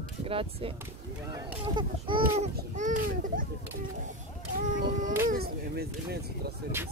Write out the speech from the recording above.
Grazie. Questo è mezzo tra servizio.